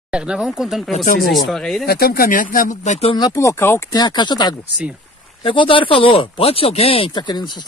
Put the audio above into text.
Nós vamos contando para vocês a história aí, né? Nós estamos caminhando, nós estamos lá pro local que tem a caixa d'água. Sim. É igual o Dário falou, pode ser alguém que está querendo.